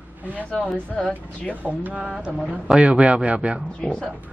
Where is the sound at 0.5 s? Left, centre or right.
Left.